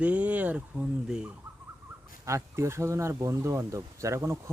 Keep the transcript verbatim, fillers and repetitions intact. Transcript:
দে আর phone দে। আত্মীয় স্বজন আর বন্ধু বান্ধব যারা কোনো।